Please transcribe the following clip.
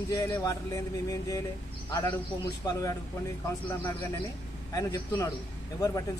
చేయాలి, వాటర్ లేని మేమేం చేయాలి, ఆడ అడుగుపో, మున్సిపల్ అడుగుకోండి, కౌన్సిలర్ని అడగండి అని ఆయన చెప్తున్నాడు. ఎవరు పట్టించు.